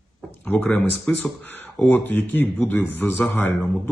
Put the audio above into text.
В окремий список, от, який буде в загальному.